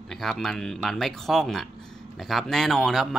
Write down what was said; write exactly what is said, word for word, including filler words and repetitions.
นะครับมันมันไม่คล่องอ่ะ นะครับแน่นอนครับ